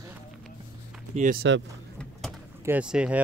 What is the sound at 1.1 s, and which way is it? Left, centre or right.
Speech, right.